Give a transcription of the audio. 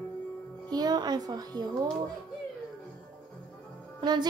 Hier einfach hier hoch. Und dann